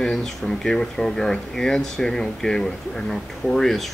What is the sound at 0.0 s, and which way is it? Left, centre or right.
Speech, centre.